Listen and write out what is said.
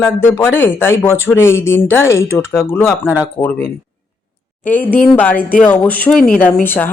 লাগতে পারে, তাই বছরে এই দিনটা এই টোটকাগুলো আপনারা করবেন। এই দিন বাড়িতে অবশ্যই নিরামিষ।